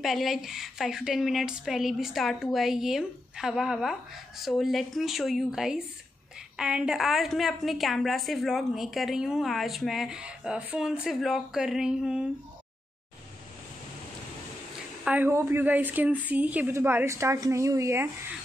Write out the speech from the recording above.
पहले like 5 to 10 minutes पहले भी स्टार्ट हुआ है ये हवा हवा। So let me show you guys. And आज मैं अपने कैमरा से व्लॉग नहीं कर रही हूँ, आज मैं फ़ोन से व्लॉग कर रही हूँ। I hope you guys can see कि अभी तो बारिश स्टार्ट नहीं हुई है।